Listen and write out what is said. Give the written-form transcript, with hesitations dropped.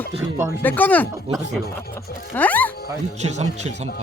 내 거는? 없어요. 173738.